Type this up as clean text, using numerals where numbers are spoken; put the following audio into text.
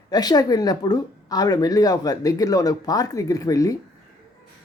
రష్యాకి వెళ్ళినప్పుడు ఆవిడ మెల్లిగా ఒక దగ్గరలో ఉన్న పార్క్ దగ్గరికి వెళ్ళి.